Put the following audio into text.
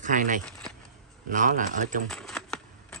Khay này nó là ở trong.